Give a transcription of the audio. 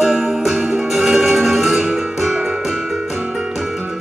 (no speech)